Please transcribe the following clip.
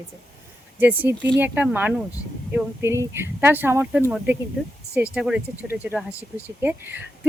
যে তিনি একটা মানুষ এবং তিনি তার সামর্থ্যের মধ্যে কিন্তু চেষ্টা করেছে ছোটো ছোটো হাসি খুশিকে।